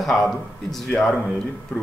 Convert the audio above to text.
Errado e desviaram ele para